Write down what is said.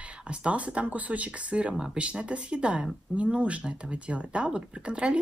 Остался там кусочек сыра, мы обычно это съедаем. Не нужно этого делать, да, вот проконтролируйте.